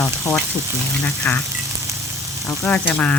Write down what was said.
เราทอดสุกแล้วนะคะ เราก็จะมา